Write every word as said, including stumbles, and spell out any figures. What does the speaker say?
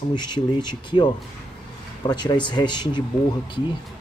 No estilete aqui, ó, para tirar esse restinho de borra aqui.